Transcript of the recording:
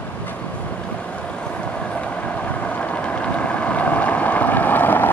(no speech)